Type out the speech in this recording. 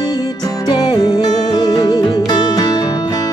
Today.